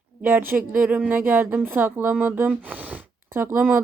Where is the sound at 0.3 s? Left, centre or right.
Right.